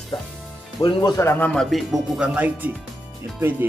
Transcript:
Bolingi bosala nga mabe, bokoka ngai te. Un peu de.